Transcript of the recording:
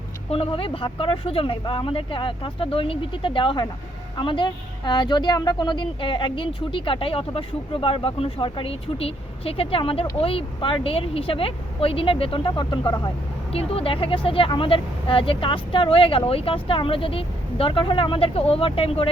কোনোভাবেই ভাগ করার সুযোগ নেই বা আমাদের কাজটা দৈনিক ভিত্তিতে দেওয়া হয় না। আমাদের যদি আমরা কোনো দিন একদিন ছুটি কাটাই অথবা শুক্রবার বা কোনো সরকারি ছুটি, সেক্ষেত্রে আমাদের ওই পার ডের হিসাবে ওই দিনের বেতনটা কর্তন করা হয়। কিন্তু দেখা গেছে যে আমাদের যে কাজটা রয়ে গেল, ওই কাজটা আমরা যদি দরকার হলে আমাদেরকে ওভার টাইম করে।